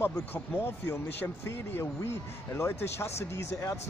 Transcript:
Bekommt Morphium, ich empfehle ihr Weed. Ey, Leute, ich hasse diese Ärzte.